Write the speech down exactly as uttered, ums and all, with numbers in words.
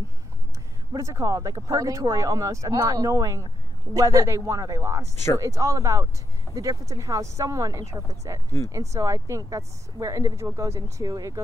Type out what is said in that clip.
What is it called? Like a purgatory almost of not Oh. knowing whether they won or they lost. Sure. So it's all about the difference in how someone interprets it. Mm. And so I think that's where individual goes into. It goes.